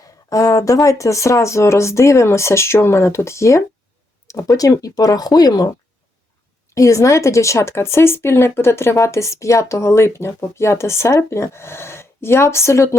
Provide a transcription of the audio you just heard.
Давайте зразу роздивимося, що в мене тут є, а потім і порахуємо. І знаєте, дівчатка, цей спільник буде тривати з 5 липня по 5 серпня. Я абсолютно